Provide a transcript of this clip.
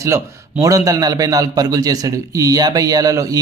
లో 344 పరుగులు చేశాడు. ఈ 50 ఏళ్లలో ఈ